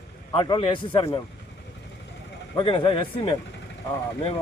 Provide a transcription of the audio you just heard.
ఆ total SC sir మేము. ఓకేనా సార్? ఎస్సీ మేము. మేము.